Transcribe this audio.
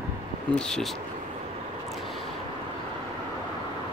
It's just.